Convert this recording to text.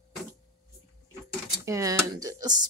And